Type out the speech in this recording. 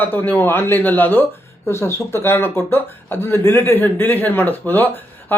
ಅಥವಾ ನೀವು ಆನ್ಲೈನಲ್ಲಿ ಅದು ಸೂಕ್ತ ಕಾರಣ ಕೊಟ್ಟು ಅದನ್ನು ಡಿಲೀಷನ್ ಮಾಡಿಸ್ಬೋದು.